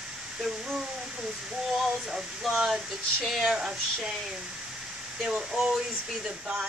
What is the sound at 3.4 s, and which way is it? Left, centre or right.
Speech, centre.